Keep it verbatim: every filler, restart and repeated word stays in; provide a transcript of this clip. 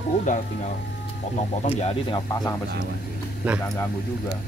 Udah tinggal potong-potong jadi, tinggal pasang sampai sini. Nah. Nggak ganggu juga.